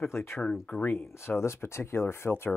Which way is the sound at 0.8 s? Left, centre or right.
Left.